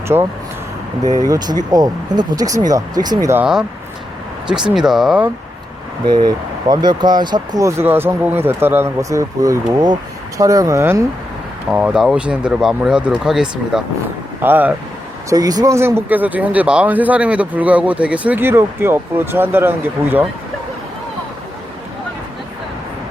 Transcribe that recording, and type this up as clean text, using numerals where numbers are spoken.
그렇죠? 근데 이걸 핸드폰 찍습니다. 찍습니다. 찍습니다. 네, 완벽한 sharp close가 성공이 됐다라는 것을 보여주고 촬영은 나오시는 대로 마무리하도록 하겠습니다. 아, 저기 수강생분께서 지금 현재 43살임에도 불구하고 되게 슬기롭게 어프로치 한다라는 게 보이죠?